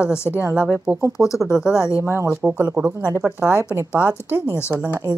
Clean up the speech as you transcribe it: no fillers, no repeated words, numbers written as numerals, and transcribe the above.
அந்த செடி நல்லாவே பூக்கும். பூத்துக்கிட்டு இருக்கிறது அதிகமாக உங்களுக்கு பூக்கள் கொடுக்கும். கண்டிப்பாக ட்ரை பண்ணி பார்த்துட்டு நீங்கள் சொல்லுங்கள். இது.